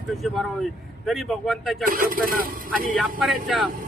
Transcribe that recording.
कशी भरावी, तरी भगवंताच्या कृपेनं आणि व्यापाऱ्याच्या.